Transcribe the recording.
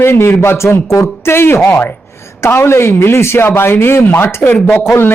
নির্বাচন করতেই হয়, তাহলে এই মিলিশিয়া বাহিনী মাঠের দখল।